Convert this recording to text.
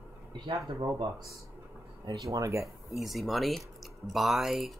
If you have the Robux and if you want to get easy money, buy